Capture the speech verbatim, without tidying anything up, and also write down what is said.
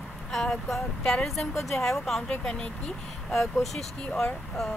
Terrorism को जो है वो काउंटर करने की कोशिश की और।